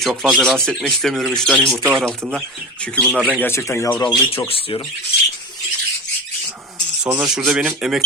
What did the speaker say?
Çok fazla rahatsız etmek istemiyorum. 3 tane yumurta var altında. Çünkü bunlardan gerçekten yavru almayı çok istiyorum. Sonra şurada benim emek